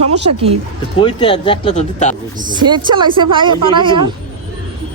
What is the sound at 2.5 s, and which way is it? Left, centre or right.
Speech, centre.